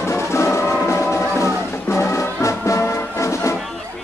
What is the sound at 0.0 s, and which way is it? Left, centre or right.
Music, left.